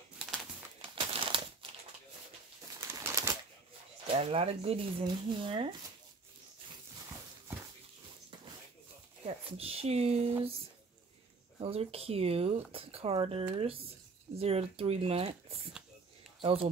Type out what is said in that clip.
She's got a lot of goodies in here. Got some shoes. Those are cute. Carter's, 0 to 3 months. Those will